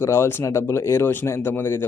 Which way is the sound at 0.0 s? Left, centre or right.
Left.